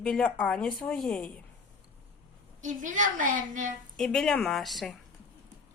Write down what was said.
Біля Ані своєї. І біля мене. І біля Маші.